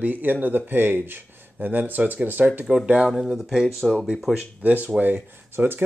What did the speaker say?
Be into the page. And then so it's going to start to go down into the page, so it will be pushed this way. So it's going